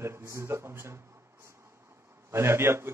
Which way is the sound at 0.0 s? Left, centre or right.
Right.